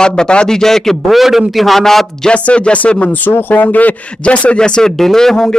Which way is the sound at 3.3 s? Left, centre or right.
Left.